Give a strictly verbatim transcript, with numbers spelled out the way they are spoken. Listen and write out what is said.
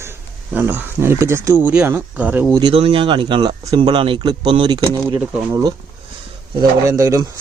കണ്ടോ, ഞാനിപ്പോൾ ജസ്റ്റ് ഊരിയാണ്. കാരണം ഊരിയതൊന്നും ഞാൻ കാണിക്കാനില്ല, സിമ്പിളാണ്. ഈ ക്ലിപ്പൊന്നും ഊരിക്കഴിഞ്ഞാൽ ഊരിയെടുക്കാവുന്നുള്ളൂ. ഇതേപോലെ എന്തെങ്കിലും.